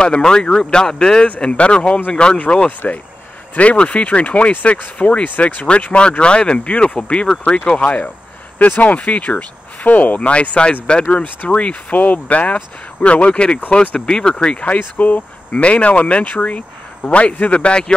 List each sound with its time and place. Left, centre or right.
0.0 s speech: left
8.5 s speech: left
8.8 s speech: left
13.3 s speech: left
14.8 s speech: left
15.5 s speech: left